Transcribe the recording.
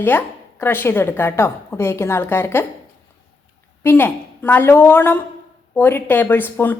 Crush ചെയ്തെടുക്കാം കേട്ടോ ഉപയോഗിക്കുന്ന ആൾക്കാർക്ക്. പിന്നെ നല്ലോണം 1 ടേബിൾ സ്പൂൺ.